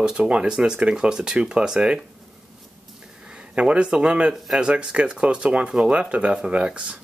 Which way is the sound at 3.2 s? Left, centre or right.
Centre.